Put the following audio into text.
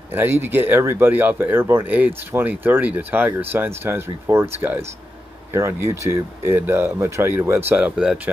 And I need to get everybody off of Airborne AIDS 2030 to Tiger Science Times Reports, guys, here on YouTube. And I'm going to try to get a website off of that channel.